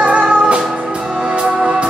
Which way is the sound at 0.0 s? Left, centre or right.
Right.